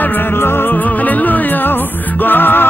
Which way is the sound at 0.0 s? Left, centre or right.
Left.